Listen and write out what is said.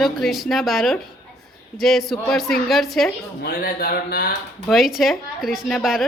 કૃષ્ણા બારોટ, જે super singer છે. મણિરાજ બારોટના ભાઈ છે કૃષ્ણા બારોટ.